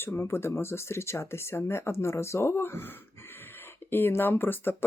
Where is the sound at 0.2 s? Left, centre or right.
Left.